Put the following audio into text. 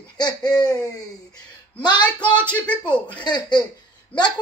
Hey, my country people, make.